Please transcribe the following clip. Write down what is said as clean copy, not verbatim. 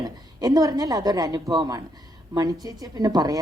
എന്ന് പറഞ്ഞാൽ അതൊരനുഭവമാണ്. മണിച്ചേച്ചിയെ പിന്നെ പറയാ.